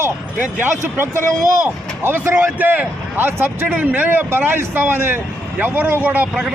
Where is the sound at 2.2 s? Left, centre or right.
Right.